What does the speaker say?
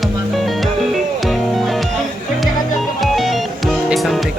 এখান থেকে।